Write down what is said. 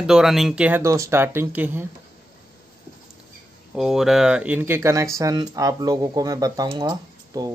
दो रनिंग के हैं, दो स्टार्टिंग के हैं और इनके कनेक्शन आप लोगों को मैं बताऊंगा। तो।